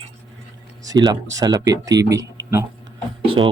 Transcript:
Sila Salapi TV, no. So.